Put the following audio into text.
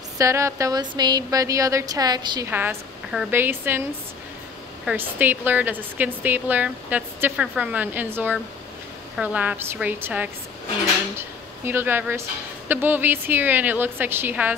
Setup that was made by the other tech. She has her basins, her stapler, that's a skin stapler. That's different from an Enzorb. Her laps, Ratex, and needle drivers. The Bovie's here, and it looks like she has